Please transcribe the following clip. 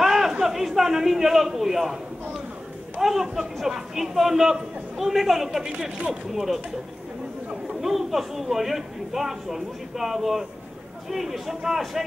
Háznak és benne minden lakójának. Azoknak is, akik itt vannak, meg azoknak is, akik otthon maradtak. Nóta szóval jöttünk tánccal, muzsikával, régi szokás.